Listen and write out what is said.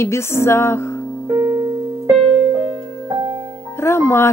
Небесах. Ромашка.